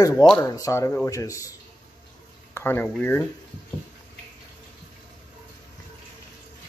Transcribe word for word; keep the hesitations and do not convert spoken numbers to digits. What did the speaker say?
There's water inside of it, which is kind of weird.